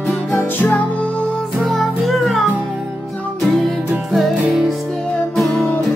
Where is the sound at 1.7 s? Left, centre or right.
Centre.